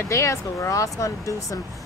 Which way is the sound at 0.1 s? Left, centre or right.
Left.